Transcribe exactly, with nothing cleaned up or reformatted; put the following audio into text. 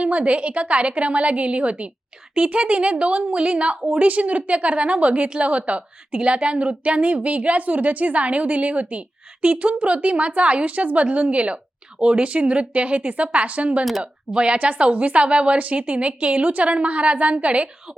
मध्ये एका कार्यक्रमाला गेली होती. तिथे तिने दोन मुलींना ओडिशी नृत्य करताना बघितलं होतं. तिला त्या नृत्याने वेगळ्याच ऊर्जेची जाणीव दिली होती. तिथून प्रतिमाचं आयुष्यच बदलून गेलं. ओडिशी नृत्य हे तिचं पॅशन बनलं. वयाच्या सव्वीसाव्या वर्षी तिने केलुचरण महाराजांकडे.